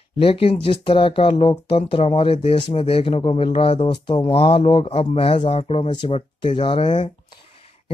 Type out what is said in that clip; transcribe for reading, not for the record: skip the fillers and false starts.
लेकिन जिस तरह का लोकतंत्र हमारे देश में देखने को मिल रहा है दोस्तों, वहाँ लोग अब महज आंकड़ों में सिमटते जा रहे हैं।